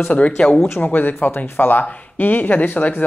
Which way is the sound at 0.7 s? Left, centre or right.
Left.